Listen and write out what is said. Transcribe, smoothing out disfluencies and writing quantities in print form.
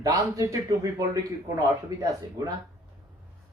ডান দিকে টুপি পরলে কি কোনো অসুবিধা আছে? গুনাহ?